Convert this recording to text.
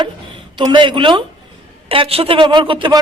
তোমরা এগুলো একসাথে ব্যবহার করতে পারো।